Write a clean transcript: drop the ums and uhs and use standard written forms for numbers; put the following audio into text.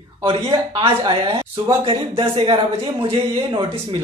और ये आज आया है सुबह करीब 10-11 बजे मुझे ये नोटिस मिला।